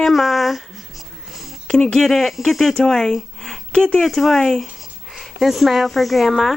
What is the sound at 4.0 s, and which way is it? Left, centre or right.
Speech, centre.